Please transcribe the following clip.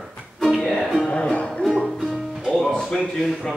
Yeah. Old swing tune from.